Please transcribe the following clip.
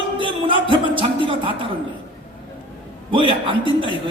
문 앞에만 잔디가 다 따른 거예요. 뭐야, 안 뛴다 이거예요.